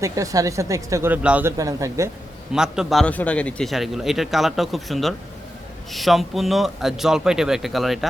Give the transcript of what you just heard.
প্রত্যেকটা শাড়ির সাথে এক্সট্রা করে ব্লাউজের প্যানেল থাকবে। মাত্র 1200 টাকা দিচ্ছে এই শাড়িগুলো। এটার কালারটাও খুব সুন্দর, সম্পূর্ণ জলপাই টাইপের একটা কালার এটা।